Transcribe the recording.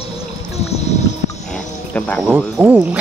Nè, tôm bạc. Ôi,